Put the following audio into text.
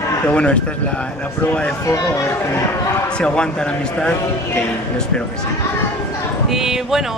Pero bueno, esta es la prueba de fuego, a ver si aguanta la amistad, que yo espero que sí. Y bueno,